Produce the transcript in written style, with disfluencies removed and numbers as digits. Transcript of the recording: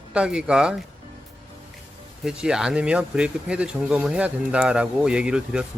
똑딱이가 되지 않으면 브레이크 패드 점검을 해야 된다라고 얘기를 드렸습니다.